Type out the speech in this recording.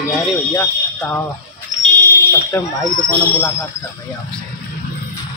अरे भैया तो सत्यम भाई दुकान में मुलाकात कर रहे हैं आपसे।